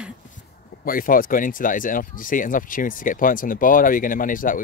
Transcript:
What are your thoughts going into that? Do you see it as an opportunity to get points on the board? How are you going to manage that?